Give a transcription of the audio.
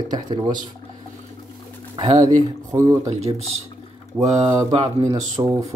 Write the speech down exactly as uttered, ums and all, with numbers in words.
تحت الوصف. هذه خيوط الجبس وبعض من الصوف.